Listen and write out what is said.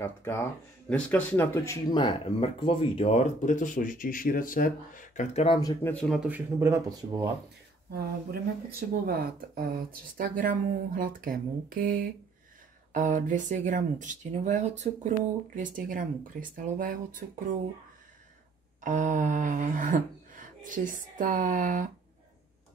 Katka. Dneska si natočíme mrkvový dort, bude to složitější recept. Katka nám řekne, co na to všechno budeme potřebovat. Budeme potřebovat 300 gramů hladké mouky, 200 gramů třtinového cukru, 200 gramů krystalového cukru a 300